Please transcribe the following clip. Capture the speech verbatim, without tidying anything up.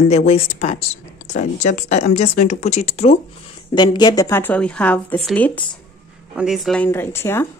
The waist part. So I just, I'm just going to put it through, then get the part where we have the slit on this line right here.